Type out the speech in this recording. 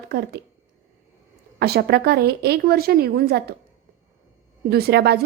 करते. अशा प्रकारे एक वर्ष निघून जातं. दुसऱ्या बाजूला.